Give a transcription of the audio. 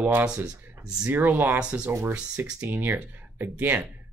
Losses, zero losses over 16 years. Again,